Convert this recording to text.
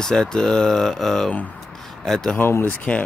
At the homeless camp.